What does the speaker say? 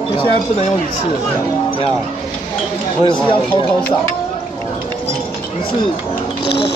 现在不能用鱼翅了，要，是要偷偷上，鱼翅。